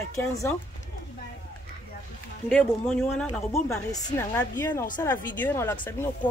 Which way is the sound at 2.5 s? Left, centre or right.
Centre.